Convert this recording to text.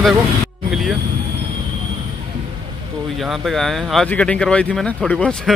देखो मिली है, तो यहाँ तक आए हैं। आज ही कटिंग करवाई थी मैंने थोड़ी बहुत।